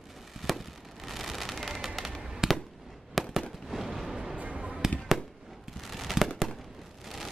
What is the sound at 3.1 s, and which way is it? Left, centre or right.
Fireworks, centre.